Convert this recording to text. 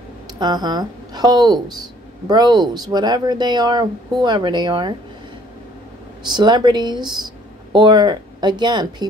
Uh-huh. Hoes, bros, whatever they are, whoever they are. Celebrities, or again, people.